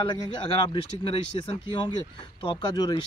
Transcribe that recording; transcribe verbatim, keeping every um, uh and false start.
लगेंगे। अगर आप डिस्ट्रिक्ट में रजिस्ट्रेशन किए होंगे तो आपका जो रजिस्ट्रेशन।